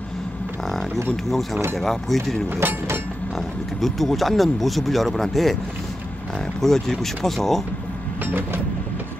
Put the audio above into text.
요번 동영상을 제가 보여드리는 거예요, 여러분들. 이렇게 논둑을 짰는 모습을 여러분한테 보여드리고 싶어서.